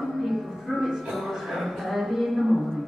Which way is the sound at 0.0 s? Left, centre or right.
Centre.